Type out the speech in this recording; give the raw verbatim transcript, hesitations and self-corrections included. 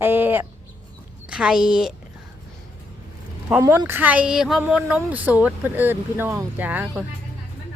ไอ้ ไข่ ฮอร์โมนไข่ฮอร์โมนนมสดเพิ่นเอิ้นพี่น้องจ๋า.